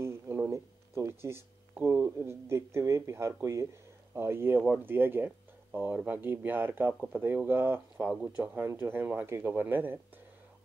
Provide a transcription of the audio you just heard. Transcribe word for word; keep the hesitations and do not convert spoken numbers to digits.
उन्होंने, तो इस चीज़ को देखते हुए बिहार को ये ये अवार्ड दिया गया है। और बाकी बिहार का आपको पता ही होगा, फागू चौहान जो हैं वहाँ के गवर्नर हैं।